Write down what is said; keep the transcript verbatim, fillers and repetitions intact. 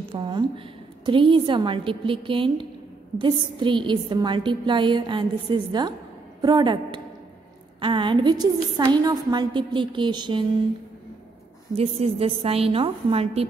Form three is a multiplicand, this three is the multiplier, and this is the product. And which is the sign of multiplication? This is the sign of multiplication.